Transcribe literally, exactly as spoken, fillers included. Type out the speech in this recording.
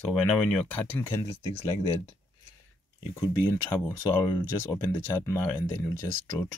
So when, when you're cutting candlesticks like that, you could be in trouble. So I'll just open the chart now and then you'll just draw to.